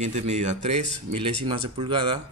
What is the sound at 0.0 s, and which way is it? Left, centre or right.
Speech, centre.